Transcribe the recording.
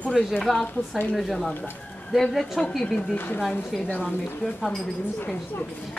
Proje ve akıl Sayın Öcalan'da. Devlet çok iyi bildiği için aynı şeyi devam ettiriyor. Tam da dediğimiz tecrit.